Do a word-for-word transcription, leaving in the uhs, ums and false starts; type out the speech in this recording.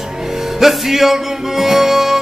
Se algum.